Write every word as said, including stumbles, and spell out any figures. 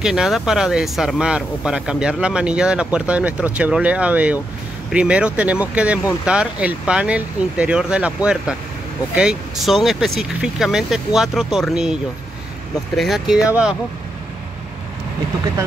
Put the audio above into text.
Que nada, para desarmar o para cambiar la manilla de la puerta de nuestro Chevrolet Aveo, primero tenemos que desmontar el panel interior de la puerta, ¿ok? Son específicamente cuatro tornillos. Los tres de aquí de abajo, estos que están